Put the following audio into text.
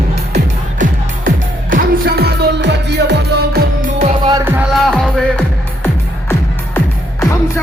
ধামসা মাদল বাজিয়ে বলো বন্ধু, আবার খেলা হবে। ধামসা।